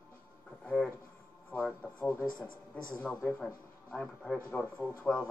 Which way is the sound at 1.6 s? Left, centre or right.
Centre.